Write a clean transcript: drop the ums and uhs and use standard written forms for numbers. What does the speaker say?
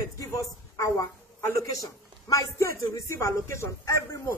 Give us our allocation. My state will receive allocation every month.